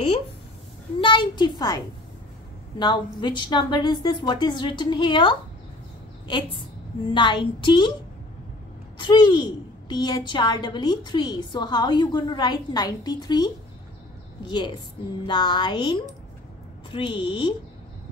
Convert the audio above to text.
95. Now which number is this? What is written here? It's 93. THREE 3. So how are you going to write 93? Yes, 9 3.